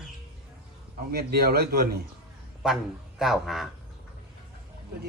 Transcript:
เอาเม็ดเดียวเลยตัวนี้ ฟัน95